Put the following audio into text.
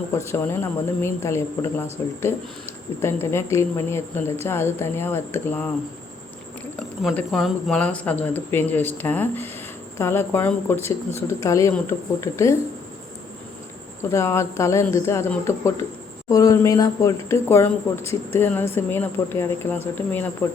கொதிச்ச உடனே நம்ம வந்து மீன் தலையை போட்டுக்கலாம் சொல்லிட்டு தனித்தனியாக க்ளீன் பண்ணி எடுத்துகிட்டு வந்துச்சு. அது தனியாக வறுத்துக்கலாம். அப்புறமேட்டு குழம்புக்கு மிளகா சாதம் வந்து பேஞ்சு வச்சிட்டேன். தலை குழம்பு கொதிச்சிட்டுன்னு சொல்லிட்டு தலையை மட்டும் போட்டுட்டு ஒரு 6 தலை இருந்தது, அதை மட்டும் போட்டு ஒரு ஒரு மீனாக போட்டுட்டு குழம்பு கொதிச்சிட்டு அதனால சரி மீனை போட்டு இறக்கலாம் சொல்லிட்டு மீனை போட்டு.